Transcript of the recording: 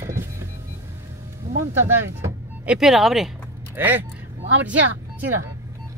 Monta David. E pera, abre. Eh? Abre, ya, tira.